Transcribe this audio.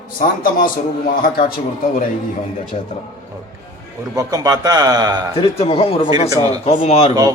சாந்தமா சுரூபமாக காட்சி கொடுத்த ஒரு ஐதீகம் இந்த க்ஷேத்திரம். ஒரு பக்கம் பார்த்தா சிரித்த முகம், ஒரு பக்கம் கோபமா இருக்கும்.